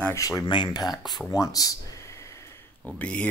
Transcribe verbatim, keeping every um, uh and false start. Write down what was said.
Actually, main pack for once will be here.